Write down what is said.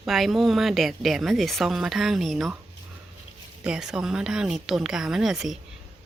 บ่ายโมงมาแดดมันสิส่องมาทางนี้เนาะ แดดส่องมาทางนี้ต้นกล้ามันก็สิ